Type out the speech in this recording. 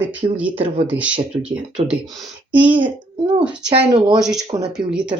Пів літр води ще туди. І, ну, чайну ложечку на пів літр.